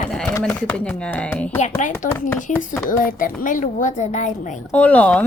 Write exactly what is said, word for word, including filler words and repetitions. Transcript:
ไหนมันคือเป็นยังไง อยากได้ตัวนี้ที่สุดเลยแต่ไม่รู้ว่าจะได้ไหม โอ้เหรอ